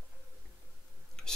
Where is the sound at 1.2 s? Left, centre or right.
Centre.